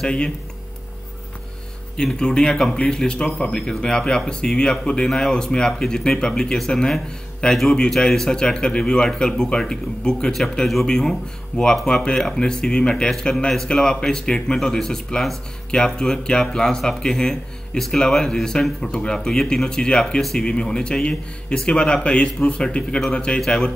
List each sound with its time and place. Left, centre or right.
0.0 s speech: centre
2.1 s speech: centre
23.4 s speech: centre